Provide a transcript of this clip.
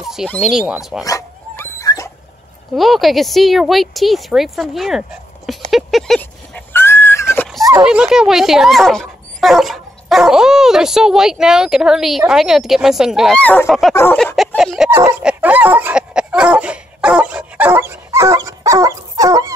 Let's see if Minnie wants one. Look, I can see your white teeth right from here. See, look how white they are now. Oh, they're so white now, I can hardly... I'm going to have to get my sunglasses on.